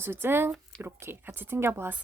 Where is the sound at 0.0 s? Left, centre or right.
Right.